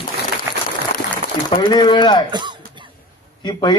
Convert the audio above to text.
ही पहिली वेळ आहे, ही पहिली.